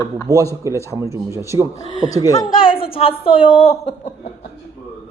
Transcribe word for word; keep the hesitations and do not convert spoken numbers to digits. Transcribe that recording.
뭐, 뭐 하셨길래 잠을 주무셔? 지금 어떻게? 한가해서 잤어요.